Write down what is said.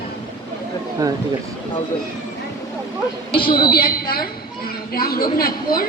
হ্যাঁ, ঠিক আছে। সুরভি আক্তার, গ্রাম রঘুনাথপুর।